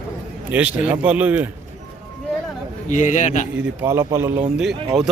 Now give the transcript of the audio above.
వేసిన పళ్ళు ఇవి? ఇది పాల పళ్ళలో ఉంది. అవతల.